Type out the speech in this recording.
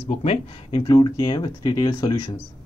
Book में include किए हैं with detailed solutions.